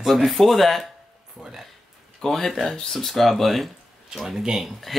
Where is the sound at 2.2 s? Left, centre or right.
Centre.